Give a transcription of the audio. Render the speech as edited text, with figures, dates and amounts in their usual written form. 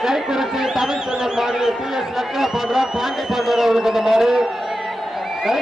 கைக்குறிச்சி தமிழ் செல்வன் மாடு PS லக்கா பாடுறா பாண்டி பாண்டவர் அவர்களுக்கு அந்த மாடு.